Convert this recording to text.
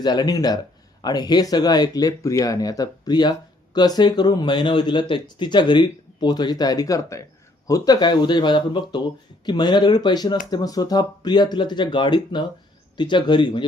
जायला निघणार. आणि हे सगळं ऐकले प्रियाने. आता प्रिया कसे करून मैनावतीला तिच्या घरी पोहोचवायची तयारी करताय. होतं काय, उद्याच्या भागात आपण बघतो की मैनावतीकडे पैसे नसते, पण स्वतः प्रिया तिला तिच्या गाडीतनं तिच्या घरी म्हणजे.